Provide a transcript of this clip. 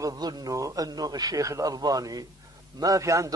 بتظنوا أنه الشيخ الألباني ما في عنده.